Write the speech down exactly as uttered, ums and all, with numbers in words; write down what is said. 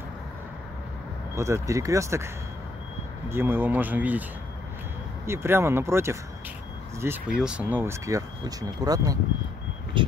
Вот этот перекресток, где мы его можем видеть. И прямо напротив здесь появился новый сквер. Очень аккуратный, очень.